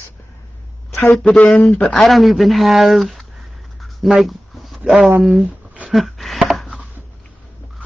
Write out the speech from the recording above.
Type it in, but I don't even have my